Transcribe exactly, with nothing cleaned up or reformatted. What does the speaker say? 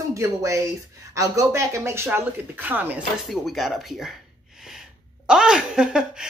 Some giveaways. I'll go back and make sure I look at the comments. Let's see what we got up here. Oh,